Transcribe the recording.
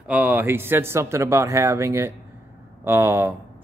He said something about having it.